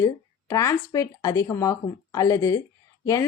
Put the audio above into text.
Transport அதிகமாகும் அல்லது எண்ணெய்.